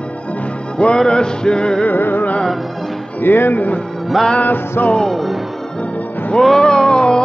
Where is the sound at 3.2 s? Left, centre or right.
Left.